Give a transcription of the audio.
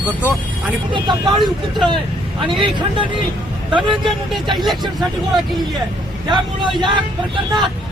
करतो आणि मुंडेचा पाळीव कुत्रा आहे आणि ही खंडणी धनंजय मुंडेच्या इलेक्शनसाठी गोळा केलेली आहे. त्यामुळं या प्रकरणात.